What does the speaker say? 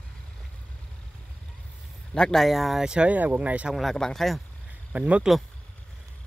Đất đây xới quận này xong là các bạn thấy không, mình mất luôn.